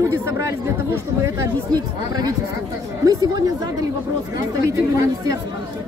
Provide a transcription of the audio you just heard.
Люди собрались для того, чтобы это объяснить правительству. Мы сегодня задали вопрос представителю министерства.